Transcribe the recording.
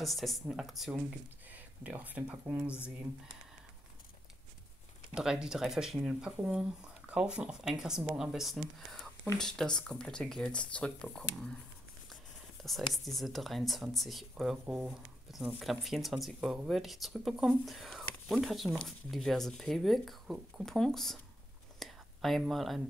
Testen-Aktion gibt. Könnt ihr auch auf den Packungen sehen. Die drei verschiedenen Packungen kaufen, auf einen Kassenbon am besten und das komplette Geld zurückbekommen. Das heißt, diese 23 Euro, beziehungsweise knapp 24 Euro werde ich zurückbekommen und hatte noch diverse Payback-Coupons. Einmal ein